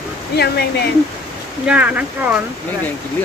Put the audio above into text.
นี่ยังแมงแดง ຢ່ານະກ່ອນ แมงแดงกินเลือด.